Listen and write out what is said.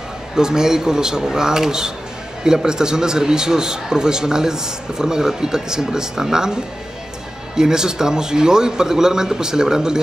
Los médicos, los abogados y la prestación de servicios profesionales de forma gratuita que siempre les están dando. Y en eso estamos. Y hoy particularmente pues celebrando el Día